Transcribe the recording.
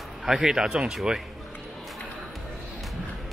还可以打撞球哎。